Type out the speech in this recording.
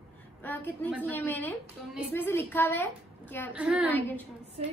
कितने किए मैंने? इसमें से लिखा हुआ है क्या?